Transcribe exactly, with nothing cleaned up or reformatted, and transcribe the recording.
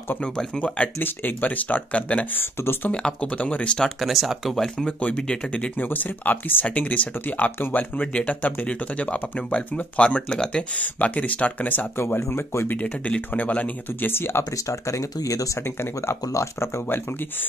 आपको अपने mobile phone को एटलीस्ट एक बार रिस्टार्ट कर देना है। तो दोस्तों मैं आपको बताऊंगा रिस्टार्ट करने से आपके मोबाइल फोन में कोई भी डेटा डिलीट नहीं होगा, सिर्फ आपकी सेटिंग रीसेट होती है। आपके मोबाइल फोन में डेटा तब डिलीट होता है जब आप अपने मोबाइल फोन में फॉर्मेट लगाते हैं। बाकी रिस्टार्ट करने से आपके मोबाइल फोन में कोई भी डेटा डिलीट होने वाला नहीं है। तो जैसे ही आप रिस्टार्ट करेंगे तो ये दो सेटिंग करने के बाद आपको लास्ट पर अपने मोबाइल फोन की।